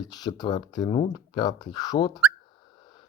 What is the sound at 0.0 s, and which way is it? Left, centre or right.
Speech, centre.